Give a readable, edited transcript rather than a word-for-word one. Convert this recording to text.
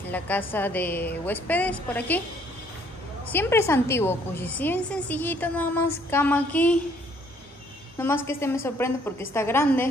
La casa de huéspedes por aquí. Siempre es antiguo, Kushi. Sí, bien sencillito nada más. Cama aquí. Nomás que este me sorprende porque está grande.